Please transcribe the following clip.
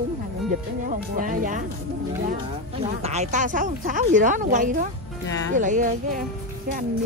Hai con vịt đó nhớ không? Dạ. Tài ta 6 6 gì đó nó quay đó. Dạ. Với lại cái anh.